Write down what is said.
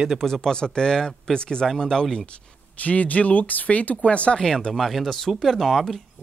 Depois eu posso até pesquisar e mandar o link. De looks feito com essa renda, uma renda super nobre.